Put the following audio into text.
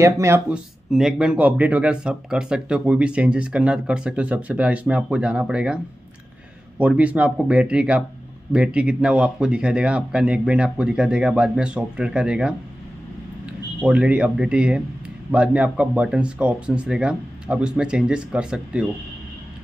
App में आप उस नेक बैंड को अपडेट वगैरह सब कर सकते हो, कोई भी चेंजेस करना कर सकते हो। सबसे पहले इसमें आपको जाना पड़ेगा और भी इसमें आपको बैटरी कितना वो आपको दिखाई देगा, आपका नेक बैंड आपको दिखा देगा। बाद में सॉफ्टवेयर का रहेगा, ऑलरेडी अपडेट ही है। बाद में आपका बटन्स का ऑप्शंस रहेगा, आप उसमें चेंजेस कर सकते हो।